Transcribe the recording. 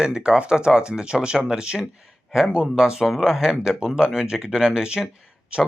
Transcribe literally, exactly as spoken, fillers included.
Sendika hafta tatilinde çalışanlar için hem bundan sonra hem de bundan önceki dönemler için.